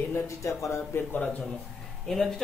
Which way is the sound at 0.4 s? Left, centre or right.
Left.